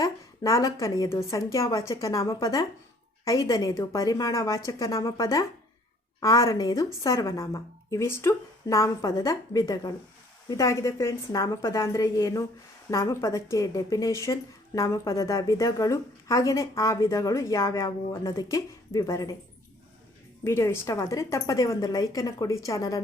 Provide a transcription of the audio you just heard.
ನಾಲ್ಕನೆಯದು ಸಂಖ್ಯಾವಾಚಕ ನಾಮಪದ, ಐದನೆಯದು ಪರಿಮಾಣವಾಚಕ ನಾಮಪದ, ಆರನೆಯದು ಸರ್ವನಾಮ. ಇವಿಷ್ಟು ನಾಮಪದದ ವಿಧಗಳು. ಇದಾಗಿದೆ ಫ್ರೆಂಡ್ಸ್, ನಾಮಪದ ಅಂದರೆ ಏನು, ನಾಮಪದಕ್ಕೆ ಡೆಫಿನೇಷನ್, ನಾಮಪದದ ವಿಧಗಳು, ಹಾಗೆಯೇ ಆ ವಿಧಗಳು ಯಾವ್ಯಾವು ಅನ್ನೋದಕ್ಕೆ ವಿವರಣೆ. ವಿಡಿಯೋ ಇಷ್ಟವಾದರೆ ತಪ್ಪದೇ ಒಂದು ಲೈಕನ್ನು ಕೊಡಿ, ಚಾನಲನ್ನು.